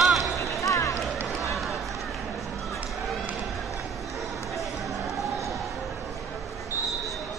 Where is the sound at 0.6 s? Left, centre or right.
Left.